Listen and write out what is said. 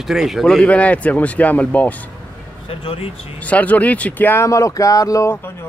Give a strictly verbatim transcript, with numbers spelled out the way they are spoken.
Quello di Venezia, come si chiama il boss? Sergio Ricci. Sergio Ricci, chiamalo Carlo. Antonio.